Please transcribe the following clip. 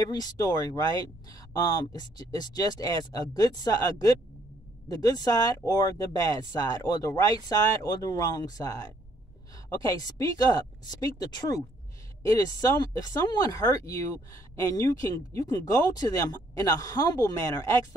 Every story, right? It's just as a good side, the good side or the bad side, or the right side or the wrong side. Okay, speak up. Speak the truth. It is if someone hurt you, and you can go to them in a humble manner, ask.